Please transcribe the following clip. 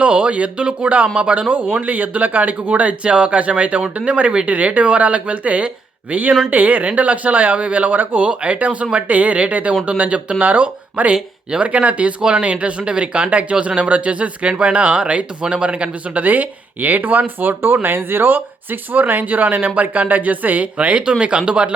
ఎద్దులు కూడా అమ్మబడును. ఓన్లీ ఎద్దుల కాడికి కూడా ఇచ్చే అవకాశం అయితే ఉంటుంది. మరి వీటి రేటు వివరాలకు వెళ్తే 1000 నుండి 2,50,000 వరకు ఐటమ్స్ని బట్టి రేట్ అయితే ఉంటుందని చెప్తున్నారు. మరి ఎవరికైనా తీసుకోవాలని ఇంట్రెస్ట్ ఉంటే వీరికి కాంటాక్ట్ చేయాల్సిన నెంబర్ వచ్చేసి స్క్రీన్ పైన రైతు ఫోన్ నెంబర్ అని కనిపిస్తుంటుంది. 8142906490 అనే నెంబర్కి కాంటాక్ట్ చేసి రైతు మీకు అందుబాటులో.